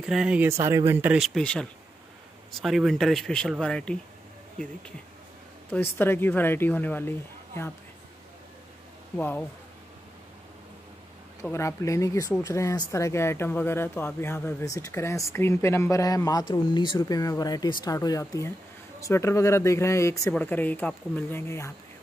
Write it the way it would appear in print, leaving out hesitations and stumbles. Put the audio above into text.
देख रहे हैं ये सारे विंटर स्पेशल, सारी winter special variety. ये देखिए, तो इस तरह की वैरायटी होने वाली है यहाँ पे। वाओ, तो अगर आप लेने की सोच रहे हैं इस तरह के आइटम वगैरह तो आप यहाँ पे विजिट करें। स्क्रीन पे नंबर है, मात्र 19 रुपये में वैरायटी स्टार्ट हो जाती है। स्वेटर वगैरह देख रहे हैं, एक से बढ़कर एक आपको मिल जाएंगे यहाँ पे।